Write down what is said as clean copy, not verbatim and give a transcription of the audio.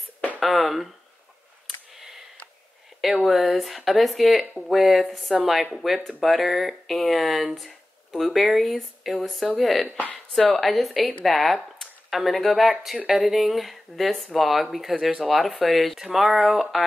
It was a biscuit with some like whipped butter and blueberries. It was so good. So I just ate that. I'm gonna go back to editing this vlog because there's a lot of footage. Tomorrow.